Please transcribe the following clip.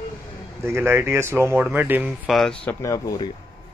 देखिए लाइट ये slow mode में डिम फास्ट अपने आप हो रही है।